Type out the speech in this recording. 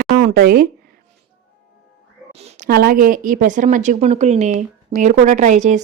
ఉంటాయి. అలాగే ఈ పెసర మజ్జిగ పుణుకుల్ని మీరు కూడా ట్రై చేసి.